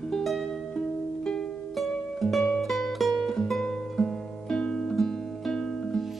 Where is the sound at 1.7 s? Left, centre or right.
Centre.